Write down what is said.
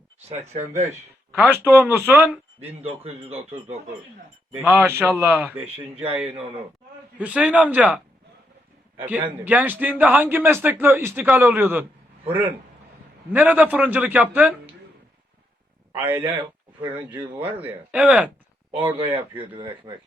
85. Kaç doğumlusun? 1939. Maşallah. 5. ayın 10'u. Hüseyin amca, Efendim. gençliğinde hangi meslekle istikal oluyordun? Fırın. Nerede fırıncılık yaptın? Aile fırıncı vardı ya. Evet. Orada yapıyordum ekmek.